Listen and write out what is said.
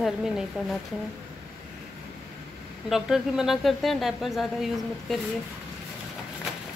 घर में नहीं पहनाते हैं। डॉक्टर भी मना करते हैं डायपर ज़्यादा यूज़ मत करिए।